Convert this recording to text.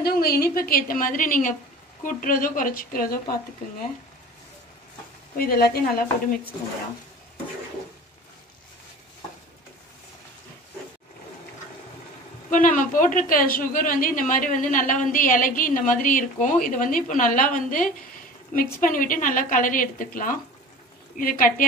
வந்து உங்கள் இனிப்புக்கு ஏற்ற மாதிரி நீங்கள் கூட்டுறதோ குறைச்சிக்கிறதோ பார்த்துக்குங்க. இப்போ இது எல்லாத்தையும் நல்லா போட்டு மிக்ஸ் பண்ணலாம். இப்போ நம்ம போட்டிருக்க சுகர் வந்து இந்த மாதிரி வந்து நல்லா வந்து இலகி இந்த மாதிரி இருக்கும். இது வந்து இப்போ நல்லா வந்து மிக்ஸ் பண்ணிவிட்டு நல்லா கலரி எடுத்துக்கலாம். இது கட்டியாக.